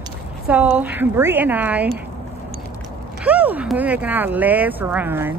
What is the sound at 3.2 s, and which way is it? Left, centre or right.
Speech, centre.